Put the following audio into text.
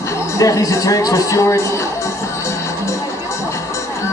Technische tricks voor Stuart.